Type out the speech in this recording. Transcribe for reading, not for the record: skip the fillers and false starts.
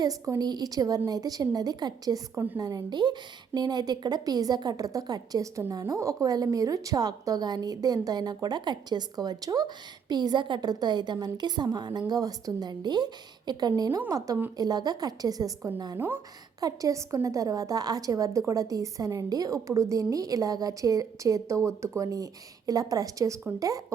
చేసుకొని ఈ చివరినైతే చిన్నది కట్ చేసుకుంటున్నానండి. నేనైతే ఇక్కడ పిజ్జా కట్టర్తో కట్ చేస్తున్నాను. ఒకవేళ మీరు చాక్తో కానీ దేంతో అయినా కూడా కట్ చేసుకోవచ్చు. పిజ్జా కట్టర్తో అయితే మనకి సమానంగా వస్తుందండి. ఇక్కడ నేను మొత్తం ఇలాగా కట్ చేసేసుకున్నాను. కట్ చేసుకున్న తర్వాత ఆ చివరిది కూడా తీసానండి. ఇప్పుడు దీన్ని ఇలాగా చేత్తో ఒత్తుకొని ఇలా ప్రెస్ చేసుకుంటే.